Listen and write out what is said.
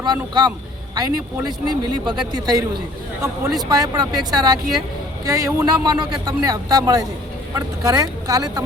કરવાનું કામ અહીંની પોલીસની મિલીભગતથી થઈ રહ્યું છે. તો પોલીસ પાસે પણ અપેક્ષા રાખીએ કે એવું ના માનો કે તમને હપ્તા મળે છે, પણ ઘરે કાલે.